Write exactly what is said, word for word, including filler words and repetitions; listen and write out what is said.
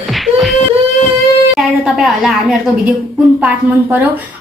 सायद तपाईहरुलाई हामीहरुको भिडियो कुन पार्ट मन पर्यो।